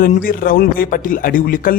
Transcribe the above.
रणवीर राहुल भाई पाटील आडिवली का.